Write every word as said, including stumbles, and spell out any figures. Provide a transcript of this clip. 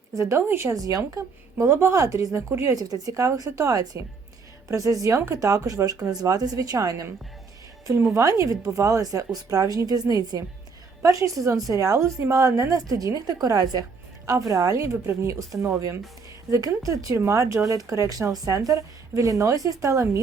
За довгий час зйомки було багато різних курйозів та цікавих ситуацій. Процес зйомки також важко назвати звичайним. Фільмування відбувалося у справжній в'язниці. Перший сезон серіалу знімали не на студійних декораціях, а в реальній виправній установі. Закинута тюрма Joliet Correctional Center в Іллінойсі стала.